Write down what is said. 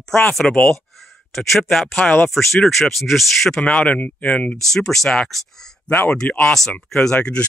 profitable to chip that pile up for cedar chips and just ship them out in super sacks, that would be awesome, because I could just